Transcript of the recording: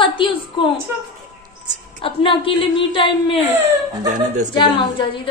आती है उसको अपना अकेले मी टाइम में। जाने दे। जा माऊ जा।